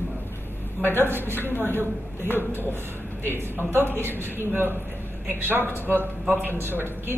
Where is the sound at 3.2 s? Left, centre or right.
Right.